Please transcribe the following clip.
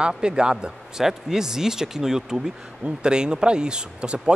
A pegada, certo? E existe aqui no YouTube um treino para isso. Então você pode